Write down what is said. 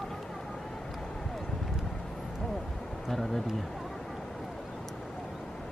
Tar ada dia.